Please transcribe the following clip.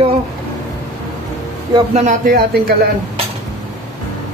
I-off na natin ating kalan.